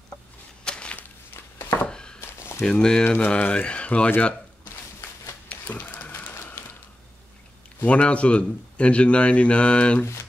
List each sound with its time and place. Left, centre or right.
0.7 s a sound: left
0.9 s walk: left
1.9 s a sound: centre
2.6 s speech: centre
3.0 s speech: left
3.3 s a man's voice: left
5.7 s printer: left
6.3 s a sound: left
7.8 s a man's voice: left